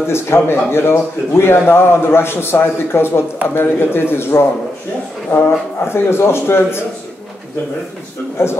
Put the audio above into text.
Is coming, you know. We are now on the Russian side because what America did is wrong. I think as Austrians, The Americans too. As